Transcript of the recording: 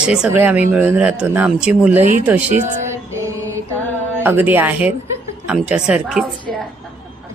असे सगळे आम्ही मिळून राहतो ना, आमची मुलंही तशीच अगदी आहेत आमच्यासारखीच.